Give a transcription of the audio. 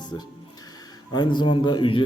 Aynı zamanda ücretsiz.